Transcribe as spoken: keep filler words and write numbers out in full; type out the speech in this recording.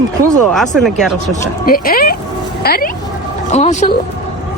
খুঁজো আছে নাকি আরো শসা। এ এ আরে মাশাআল্লাহ।